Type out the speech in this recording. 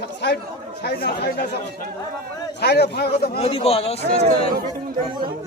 নদী পথ আস্তে আস্তে।